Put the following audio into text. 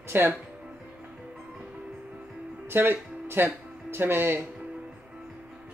Tim. Timmy. Tim. Timmy.